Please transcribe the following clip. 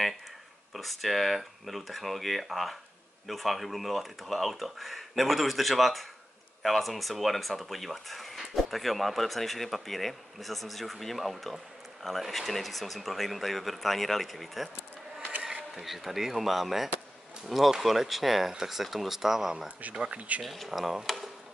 Prostě miluji technologii a doufám, že budu milovat i tohle auto. Nebudu to už zdržovat, já vás vezmu sebou a jdem se na to podívat. Tak jo, mám podepsaný všechny papíry, myslel jsem si, že už uvidím auto, ale ještě nejdřív se musím prohlídnout tady ve virtuální realitě, víte? Takže tady ho máme. No konečně, tak se k tomu dostáváme. Takže dva klíče. Ano.